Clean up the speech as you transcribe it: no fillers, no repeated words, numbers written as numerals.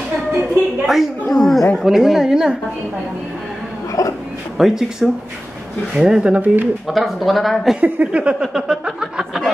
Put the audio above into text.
Ay, Ay, kunin ko yun na, yun na. Ay, chicks oh. Ayan, ito na pili. O tara, suntukan na tayo.